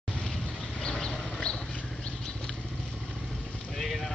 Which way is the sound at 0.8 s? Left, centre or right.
Left.